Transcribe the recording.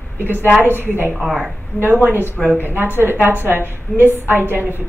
Because that is who they are. No one is broken. That's a misidentification.